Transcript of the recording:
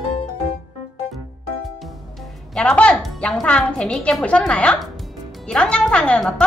여러분, 영상 재미있게 보셨나요? 이런 영상은 어떠세요?